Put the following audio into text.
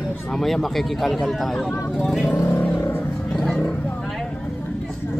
Mamaya makikikalkal tayo.